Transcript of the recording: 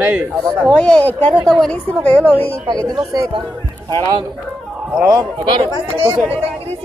Oye, el carro está buenísimo, que yo lo vi, para que tú lo sepas. Está grabando. Está grabando. Lo que pasa es que ella, porque está en crisis.